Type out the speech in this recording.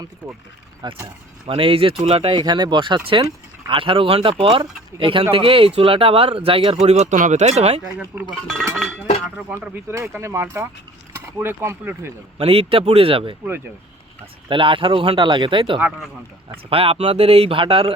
থেকে উঠবে। আচ্ছা, মানে এই যে চুলাটা এখানে বসাচ্ছেন, 18 ঘন্টা পর এখান থেকে এই চুলাটা আবার জায়গার পরিবর্তন হবে, তাই তো ভাই? জায়গার পরিবর্তন হবে, মানে এখানে 18 ঘন্টার ভিতরে এখানে মালটা পুড়ে কমপ্লিট হয়ে যাবে। মানে ইটটা পুড়ে যাবে। পুড়ে যাবে। আচ্ছা, তাহলে 18 ঘন্টা লাগে, তাই তো? 18 ঘন্টা। আচ্ছা ভাই, আপনাদের এই ভাটার